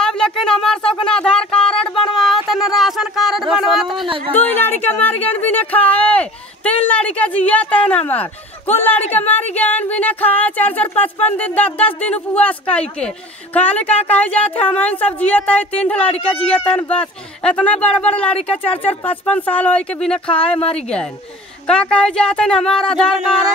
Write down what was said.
अब लेकिन हमार सबके ना आधार कार्ड बनवाओ न राशन कार्ड बनवाओ। 2 लड़के मर गए बिना खाए, 3 लड़के जियत हैं हमार, कुल लड़के मर गए बिना खाए, 4-4 5-5 दिन 10-10 दिन उपवास कई के खाली का कहे जाते हम सब जियत है, 3 लड़के जियत हैं बस। इतना बड़ बड़ लड़के 4-4 5-5 साल हो के बिना खाए मर गए। का कहे जाते हैं हमारा आधार कार्ड।